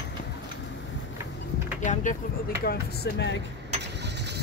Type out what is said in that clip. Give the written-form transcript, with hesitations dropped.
Yeah, I'm definitely going for some egg.